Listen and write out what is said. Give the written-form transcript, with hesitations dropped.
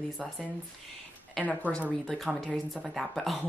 These lessons. And of course I read like commentaries and stuff like that, but oh